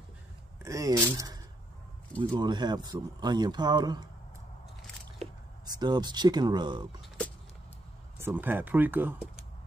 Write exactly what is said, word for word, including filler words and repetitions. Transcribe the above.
And we're gonna have some onion powder, Stubb's chicken rub, some paprika.